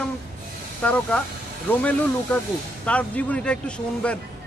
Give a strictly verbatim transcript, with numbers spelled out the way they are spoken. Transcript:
তারকা Romelu Lukaku, তার জীবনীটা একটু শুনবেন।